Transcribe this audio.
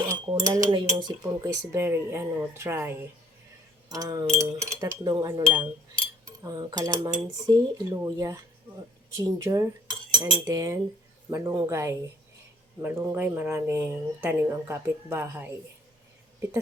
Ako, lalo na yung sipon ko is very dry. Ang tatlong ano lang, kalamansi, luya, ginger, and then malunggay. Malunggay, maraming tanim ang kapitbahay. Pitas.